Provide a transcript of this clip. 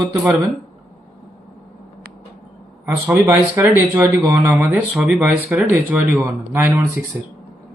করতে পারবেন। আর সবই 22 ক্যারেট HUID গহনা আমাদের, সবই 22 ক্যারেট HUID গহনা 916-এর।